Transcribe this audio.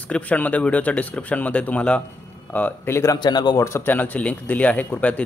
व्हिडिओच्या डिस्क्रिप्शनमध्ये तुम्हाला टेलिग्राम चॅनल व व्हॉट्सअप चॅनलची लिंक दिली आहे, कृपया ती.